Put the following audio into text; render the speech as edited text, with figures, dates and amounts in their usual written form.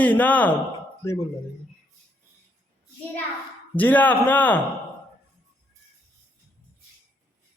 না, giraffe. Giraffe না।